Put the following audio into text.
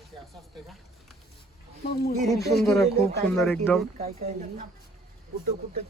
खूप सुंदर आहे, खूप सुंदर एकदम. काय काय नाही, कुठं कुठं.